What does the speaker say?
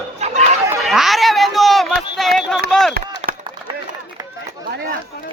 अरे वेंदो, मस्त, एक नंबर.